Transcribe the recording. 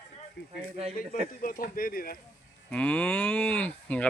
เบอร์ตู้เบอร์ធំទេនេះណា ครับ